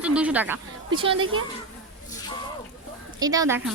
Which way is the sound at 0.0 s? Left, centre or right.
Centre.